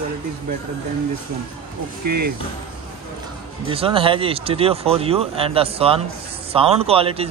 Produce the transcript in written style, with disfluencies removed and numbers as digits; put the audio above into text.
Quality is better than this one. Okay. This one has a stereo for you and the sound quality is.